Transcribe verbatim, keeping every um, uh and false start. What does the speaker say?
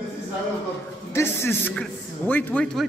This is cr- wait, wait, wait.